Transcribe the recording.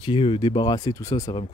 Qui est débarrassé, tout ça, ça va me